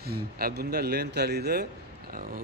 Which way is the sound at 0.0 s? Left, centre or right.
Right.